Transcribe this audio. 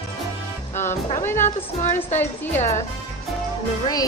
Probably not the smartest idea in the rain.